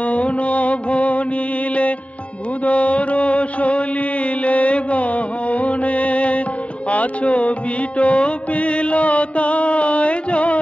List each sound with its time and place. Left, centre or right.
0.0 s mantra: left
2.6 s mantra: left
6.9 s music: left